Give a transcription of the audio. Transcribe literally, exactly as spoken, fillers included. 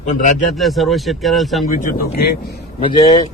पण राज्यातल्या सर्व शेतकऱ्याला सांगू इच्छितो की म्हणजे.